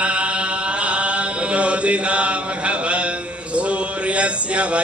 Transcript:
सूर्यस्य।